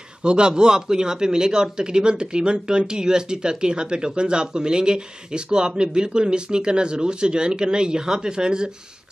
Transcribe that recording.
होगा वो आपको यहाँ पे मिलेगा और तकरीबन तकरीबन 20 USD तक के यहाँ पे टोकन्स आपको मिलेंगे। इसको आपने बिल्कुल मिस नहीं करना, ज़रूर से ज्वाइन करना है। यहाँ पे फ्रेंड्स।